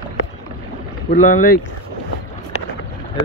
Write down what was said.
Woodlawn Lake.